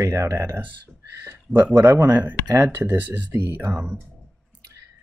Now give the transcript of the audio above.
Out at us. But what I want to add to this is the